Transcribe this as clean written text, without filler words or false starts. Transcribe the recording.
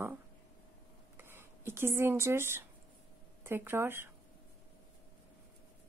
2 zincir, tekrar.